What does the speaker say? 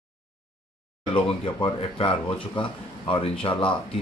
लोगों के ऊपर FIR हो चुका और इंशाल्लाह।